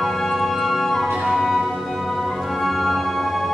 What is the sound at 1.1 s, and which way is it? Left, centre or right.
Music, centre.